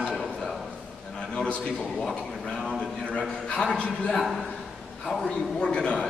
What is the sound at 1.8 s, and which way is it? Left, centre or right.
Speech, centre.